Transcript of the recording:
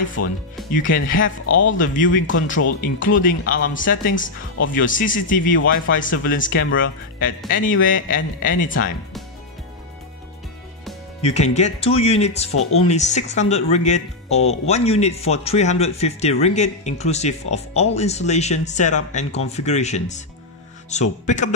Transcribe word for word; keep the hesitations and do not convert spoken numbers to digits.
iPhone, you can have all the viewing control including alarm settings of your C C T V Wi-Fi surveillance camera at anywhere and anytime. You can get two units for only six hundred ringgit or one unit for three hundred fifty ringgit inclusive of all installation, setup and configurations. So pick up the